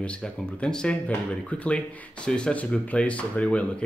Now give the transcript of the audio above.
Universidad Complutense very, very quickly. So it's such a good place, very well located.